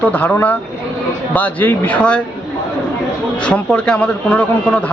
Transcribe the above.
ধারণা বা যেই বিষয় সম্পর্কে আমাদের কোনো রকম কোনো।